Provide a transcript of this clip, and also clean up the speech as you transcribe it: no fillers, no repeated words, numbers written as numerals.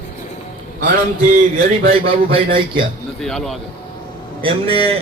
આણંદથી વેરીભાઈ બાબુભાઈ નાયકિયા. નથી, હાલો આગળ. એમને.